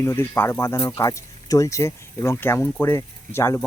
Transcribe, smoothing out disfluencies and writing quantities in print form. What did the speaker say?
নদীর পাড় বাঁধানোর কাজ চলছে এবং কেমন করে জাল।